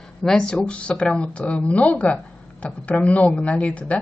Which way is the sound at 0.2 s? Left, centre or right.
Centre.